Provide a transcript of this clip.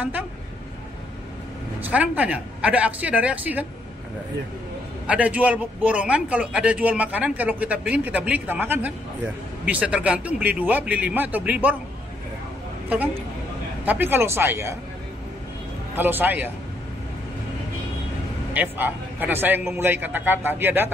Tantang. Sekarang tanya, ada aksi, ada reaksi kan? Ada, iya. Ada jual borongan, kalau ada jual makanan, kalau kita pingin kita beli, kita makan kan? Iya. Bisa tergantung beli dua, beli lima, atau beli borong. Iya. Kan? Tapi kalau saya FA, karena saya yang memulai kata-kata, dia datang.